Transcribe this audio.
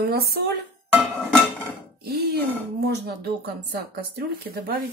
На соль. И можно до конца кастрюльки добавить.